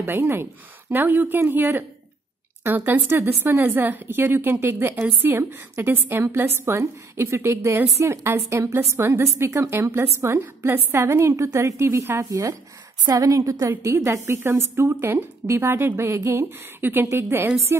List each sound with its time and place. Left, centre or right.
0.0 s a woman's voice: right
13.1 s a woman's voice: right